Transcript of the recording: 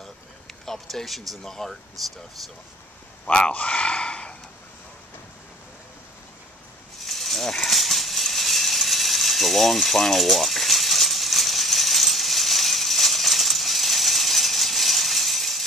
Palpitations in the heart and stuff. So. Wow. The long final walk.